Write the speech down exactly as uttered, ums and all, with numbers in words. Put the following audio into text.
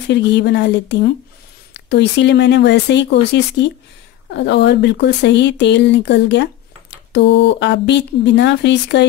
फिर घी बना लेती हूँ। तो इसीलिए मैंने वैसे ही कोशिश की और बिल्कुल सही तेल निकल गया। तो आप भी बिना फ्रिज का।